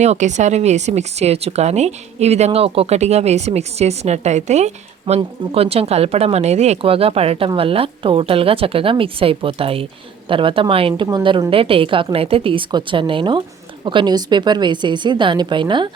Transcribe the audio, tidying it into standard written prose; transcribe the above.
ఒకేసారి వేసి మిక్స్ చేయొచ్చు, కానీ ఈ విధంగా ఒక్కొక్కటిగా వేసి మిక్స్ చేసినట్టయితే కొంచెం కలపడం అనేది ఎక్కువగా పడటం వల్ల టోటల్గా చక్కగా మిక్స్ అయిపోతాయి. తర్వాత మా ఇంటి ముందర ఉండే టేకాకునైతే తీసుకొచ్చాను నేను. ఒక న్యూస్ పేపర్ వేసేసి దానిపైన.